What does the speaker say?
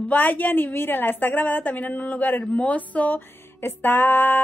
Vayan y mírenla. Está grabada también en un lugar hermoso. Está.